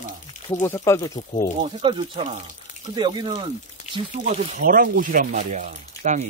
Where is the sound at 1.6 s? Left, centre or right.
Centre.